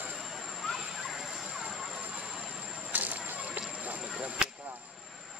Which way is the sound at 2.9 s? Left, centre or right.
Right.